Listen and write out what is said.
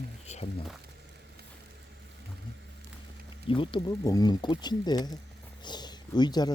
참나. 이것도 뭐 먹는 꽃인데 의자를.